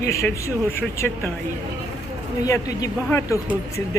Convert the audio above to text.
Більше всього, що читає. Ну, я тоді багато хлопців.